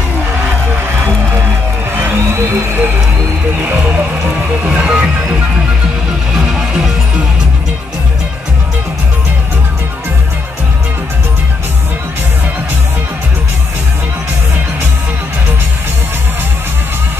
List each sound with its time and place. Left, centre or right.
2.0 s music: right
4.6 s music: centre
6.3 s music: centre